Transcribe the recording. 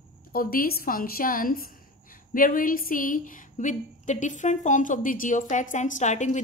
of these functions, where we will see with the different forms of the g of x and starting with